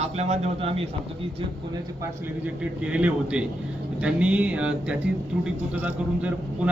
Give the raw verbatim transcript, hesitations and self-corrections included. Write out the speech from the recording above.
आपल्या माध्यमातून आम्ही सांगतो की जे कोणाचे पार्सल रिजेक्टेड केलेले होते, त्यांनी अ, त्याची त्रुटी पूर्तता करून जर पुन्हा.